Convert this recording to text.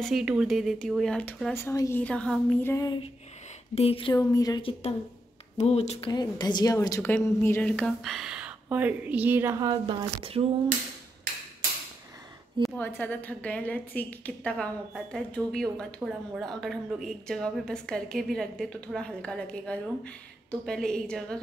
ऐसे ही टूर दे देती हूँ यार थोड़ा सा। ये रहा मिरर, देख रहे हो मिरर कितना वो हो चुका है, धजिया उड़ चुका है मिरर का। और ये रहा बाथरूम। बहुत ज़्यादा थक गए हैं, let's see कि कितना काम हो पाता है। जो भी होगा थोड़ा मोड़ा, अगर हम लोग एक जगह पे बस करके भी रख दे तो थोड़ा हल्का लगेगा रूम। तो पहले एक जगह।